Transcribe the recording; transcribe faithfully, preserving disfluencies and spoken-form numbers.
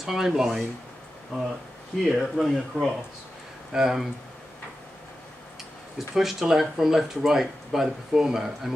Timeline uh, here running across um, is pushed to left from left to right by the performer and